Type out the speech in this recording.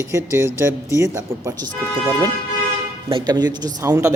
দেখে test drive দিয়ে তারপর পারচেস করতে পারবেন। বাইকটা আমি যদি একটু সাউন্ডটা।